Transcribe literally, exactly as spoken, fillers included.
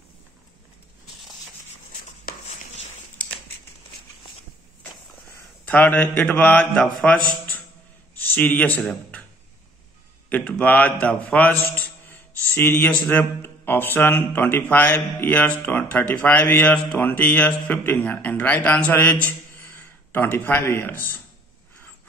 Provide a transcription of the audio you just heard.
Third, it was the first serious rift. It was the first serious rift. Option twenty-five years, thirty-five years, twenty years, fifteen years. And right answer is twenty-five years.